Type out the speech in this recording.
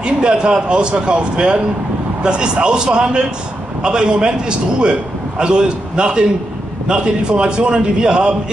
In der Tat ausverkauft werden. Das ist ausverhandelt, aber im Moment ist Ruhe. Also nach den Informationen, die wir haben,